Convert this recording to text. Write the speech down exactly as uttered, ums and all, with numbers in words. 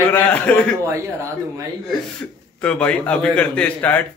तो भाई अभी करते हैं स्टार्ट।